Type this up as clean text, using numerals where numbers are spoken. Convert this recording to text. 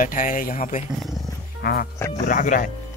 बैठा है यहाँ पे, हाँ गुर्रा गुर्रा है।